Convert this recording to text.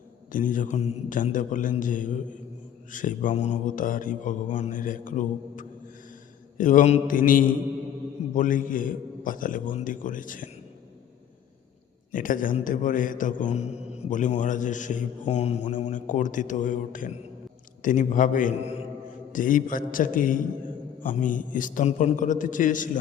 তিনি যখন জানতে পারলেন যে সেই বামন অবতারই ভগবানের এক রূপ এবং তিনি বলিকে পাতালে বন্দি করেছেন, এটা জানতে পারে তখন বলি মহারাজের সেই বোন মনে মনে ক্রোধিত হয়ে ওঠেন। তিনি ভাবেন যে এই বাচ্চাকেই আমি স্তনপান করাতে চেয়েছিলাম।